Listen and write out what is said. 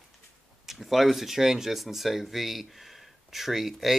If I was to change this and say V3A